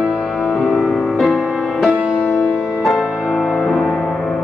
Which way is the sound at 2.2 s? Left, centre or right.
Left.